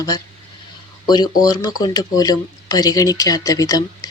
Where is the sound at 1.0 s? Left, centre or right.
Centre.